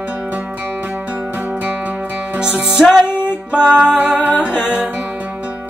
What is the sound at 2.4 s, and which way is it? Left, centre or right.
Music, centre.